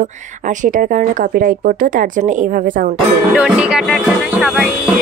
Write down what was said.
আর সেটার কারণে কপিরাইট পড়তো, তার জন্য এইভাবে সাউন্ডটা। ডন্ডি কাটার জন্য সবাই।